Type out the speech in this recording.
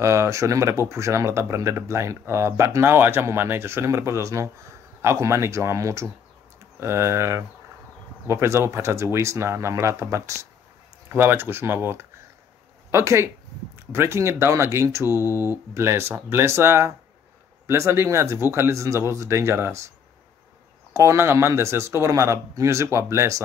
Shoni Murepa u phusha na Mulaṱa Branded Blind, but now ha tsha mu manager Shoni Murepa zwa zwino ha khou managerwa nga muthu. Vho fhedza vho phatha dzi ways na Mulaṱa, but vha vha tshi khou shuma vhoṱhe. Okay, breaking it down again to Blesser. Blesser ndi iṅwe ya dzi vocal dzine dza vha dzi dangerous kona nga maanḓesesa, to vhori mara music wa Blesser.